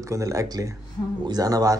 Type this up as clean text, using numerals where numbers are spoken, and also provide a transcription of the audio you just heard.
بدكم الأكلة، وإذا أنا بعرف.